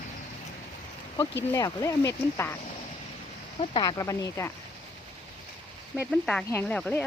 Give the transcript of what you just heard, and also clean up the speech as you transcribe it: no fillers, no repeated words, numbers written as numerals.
พอกินแล้วก็เลยเอาเม็ดมันตาก พอตากแล้วบัดนี้ก็ เม็ดมันตากแห้งแล้วก็เลย